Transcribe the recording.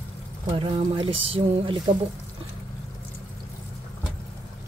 Para maalis yung alikabok.